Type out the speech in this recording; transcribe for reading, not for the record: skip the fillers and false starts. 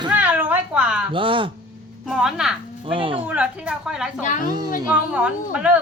500 กว่า เหรอ หมอนน่ะ ไม่ได้ดูเหรอที่เราค่อยไลฟ์สด ยังไม่ได้ กองหมอนมาเริ่ม